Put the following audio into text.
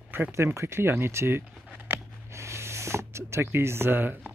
Prep them quickly. I need to take these